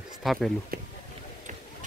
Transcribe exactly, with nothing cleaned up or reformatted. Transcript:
સ્થાપેલું.